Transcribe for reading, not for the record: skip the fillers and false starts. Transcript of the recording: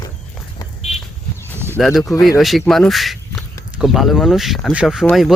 দাদু খুবই রসিক মানুষ, খুব ভালো মানুষ। আমি সবসময়।